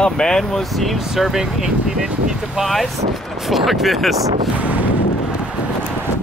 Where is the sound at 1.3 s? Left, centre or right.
Centre.